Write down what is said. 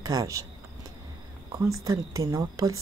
Kaže: Konstantinopolj.